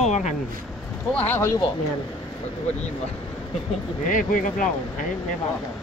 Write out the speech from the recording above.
ว่าหัน โทรมาหาเขาอยู่บ่ แม่น เขาคือบ่ได้ยินวะ เอ้ย คุยกับเรา ให้แม่บ้านเจ้า